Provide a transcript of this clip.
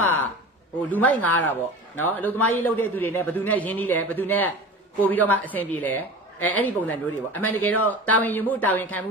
ဟိုလူမိုက်ငားတာပေါ့နော်။ အလုပ်သမားရေးလုပ်တဲ့သူတွေနဲ့ ဘယ်သူနဲ့ရင်းနှီးလဲ၊ ဘယ်သူနဲ့ပို့ပြီးတော့မှအဆင်ပြေလဲ၊ အဲ့ဒီပုံစံမျိုးတွေပေါ့။ အမှန်တကယ်တော့ တာဝန်ယူမှုတာဝန်ခံမှု။